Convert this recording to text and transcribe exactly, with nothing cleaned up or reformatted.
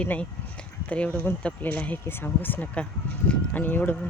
नाही तर एवढं ऊन तपलेलं आहे की सांगूच नका. आणि एवढं ऊन.